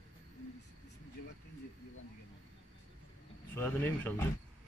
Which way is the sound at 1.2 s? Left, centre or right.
Left.